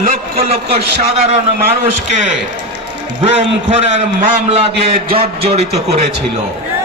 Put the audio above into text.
লক্ষ লক্ষ সাধারণ মানুষকে গুম খুনের মামলা দিয়ে জর্জরিত করেছিল।